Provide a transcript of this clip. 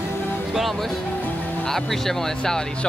What's going on, boys? I appreciate everyone's salad. So